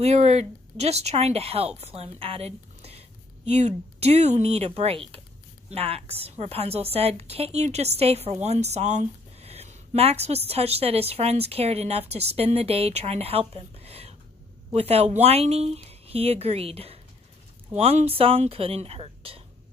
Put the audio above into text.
We were just trying to help, Flynn added. You do need a break, Max, Rapunzel said. Can't you just stay for one song? Max was touched that his friends cared enough to spend the day trying to help him. With a whiny, he agreed. One song couldn't hurt.